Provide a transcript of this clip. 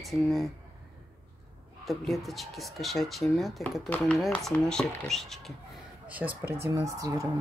Таблеточки с кошачьей мятой, которые нравятся нашей кошечке. Сейчас продемонстрируем.